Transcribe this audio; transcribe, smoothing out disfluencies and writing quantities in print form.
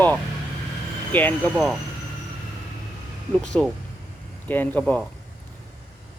อก แกนกระบอก ลูกสูบ แกนกระบอก